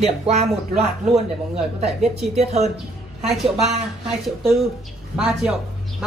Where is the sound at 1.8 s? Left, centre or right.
Centre.